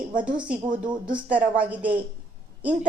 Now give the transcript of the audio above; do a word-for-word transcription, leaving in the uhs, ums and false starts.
ವಧು ಸಿಗುವುದು ದುಸ್ತರವಾಗಿದೆ. ಇಂಥ.